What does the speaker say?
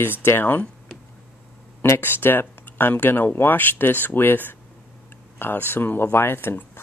Is down. Next step, I'm gonna wash this with some Leviathan.